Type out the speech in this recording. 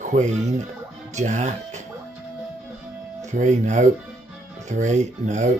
Queen, Jack, 3, no, 3, no.